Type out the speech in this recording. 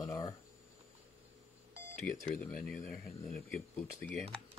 and R to get through the menu there, and then it boots the game.